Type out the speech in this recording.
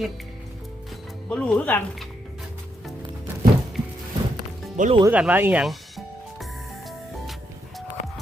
บ่รู้คือกัน บ่รู้คือกันว่าอีหยัง